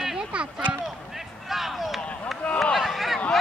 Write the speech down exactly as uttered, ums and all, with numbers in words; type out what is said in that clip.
Gdzie tata?